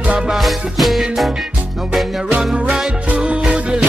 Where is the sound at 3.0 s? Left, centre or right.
Right.